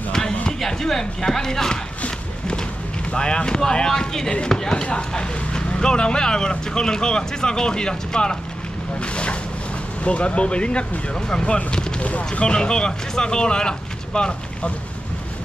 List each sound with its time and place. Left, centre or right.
0.7 s speech: centre
2.0 s a sound: left
3.1 s speech: left
9.0 s speech: left
12.3 s speech: left